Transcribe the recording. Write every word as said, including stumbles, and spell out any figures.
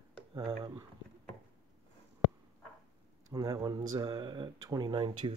Um, and that one's uh, twenty-nine two.